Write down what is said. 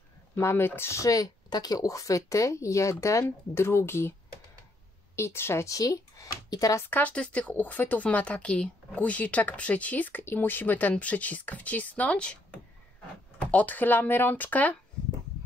Mamy trzy takie uchwyty, jeden, drugi i trzeci. I teraz każdy z tych uchwytów ma taki guziczek, przycisk i musimy ten przycisk wcisnąć. Odchylamy rączkę.